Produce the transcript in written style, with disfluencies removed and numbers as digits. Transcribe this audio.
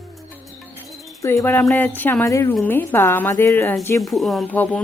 তো এবার আমরা যাচ্ছি আমাদের রুমে বা আমাদের যে ভবন।